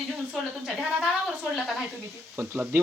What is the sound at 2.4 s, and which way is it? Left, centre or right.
Speech, right.